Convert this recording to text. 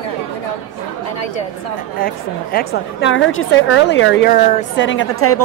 And I did. So. Excellent, excellent. Now, I heard you say earlier you're sitting at the table.